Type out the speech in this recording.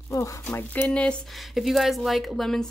Oh my goodness. If you guys like lemon